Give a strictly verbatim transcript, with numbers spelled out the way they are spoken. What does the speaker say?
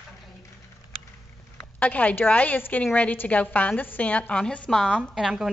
Okay, Dre is getting ready to go find the scent on his mom, and I'm going